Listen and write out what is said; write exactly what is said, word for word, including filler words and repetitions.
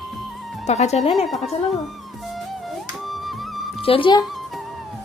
পাখা চালে না, পাখা চালাবো? চলছে।